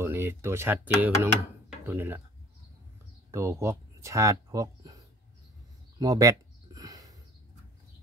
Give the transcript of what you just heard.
ตัวนี้ตัวชาร์จเจอพี่น้องตัวนี้แหละ ตัวพวกชาร์จพวก หม้อแบต